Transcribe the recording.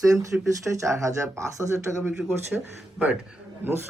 Same three পিসটাই 4000 5000 টাকা বিক্রি করছে, বাট।